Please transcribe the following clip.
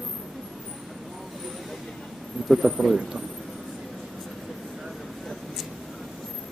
Вот это про это.